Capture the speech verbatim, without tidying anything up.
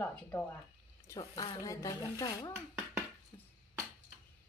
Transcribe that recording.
Lọ chỉ to à? Chỗ à hai tay con trâu.